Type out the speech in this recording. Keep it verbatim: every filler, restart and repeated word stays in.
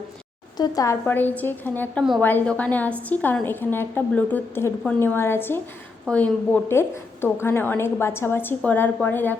তো তারপরে এই যে এখানে একটা মোবাইল দোকানে আসছি, কারণ এখানে একটা ব্লুটুথ হেডফোন নেওয়ার আছে ওই বোটের। তো ওখানে অনেক বাছাবাছি করার পরে দেখো।